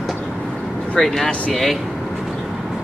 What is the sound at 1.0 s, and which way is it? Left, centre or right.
Speech, centre.